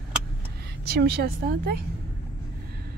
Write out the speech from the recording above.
چی میشه استا؟